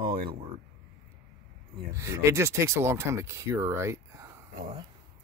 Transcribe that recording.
Oh, it'll work. Yeah, it just takes a long time to cure, right? What?